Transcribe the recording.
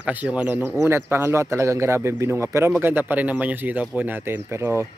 Kasi yung ano, nung una at pangalawa talagang grabe yung binunga. Pero maganda pa rin naman yung sitaw po natin. Pero